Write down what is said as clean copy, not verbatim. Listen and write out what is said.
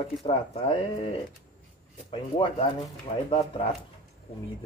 Aqui tratar é pra engordar, né? Vai dar trato, comida.